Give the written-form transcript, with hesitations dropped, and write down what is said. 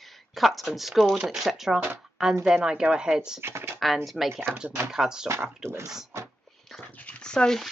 cut and scored, etc. And then I go ahead and make it out of my cardstock afterwards. So